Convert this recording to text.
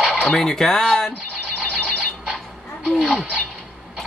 I mean, you can.